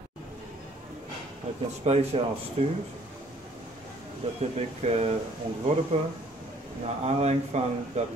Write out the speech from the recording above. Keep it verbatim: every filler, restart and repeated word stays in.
Met een speciaal stuur. Dat heb ik uh, ontworpen naar aanleiding van dat.